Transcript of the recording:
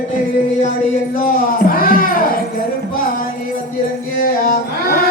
Aadi yellow கருப்பாணி வந்திறங்கே.